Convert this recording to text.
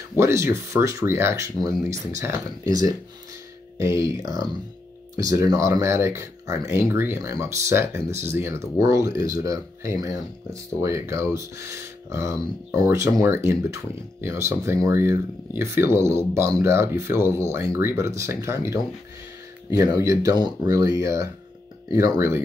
What is your first reaction when these things happen? Is it an automatic, I'm angry and I'm upset and this is the end of the world? Is it a, hey man, that's the way it goes? Or somewhere in between, something where you feel a little bummed out, you feel a little angry, but at the same time, you don't really